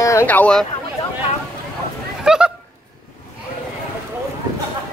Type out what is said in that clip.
Ẩn cầu à.